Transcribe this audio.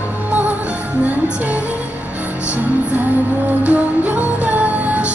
么难题，现在我拥有的。